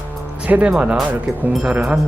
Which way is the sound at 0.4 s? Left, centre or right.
Centre.